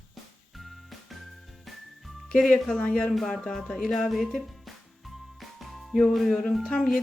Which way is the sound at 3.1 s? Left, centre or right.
Centre.